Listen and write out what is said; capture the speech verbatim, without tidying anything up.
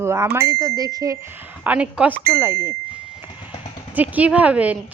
আমারই তো দেখে অনেক কষ্ট লাগে যে কিভাবে।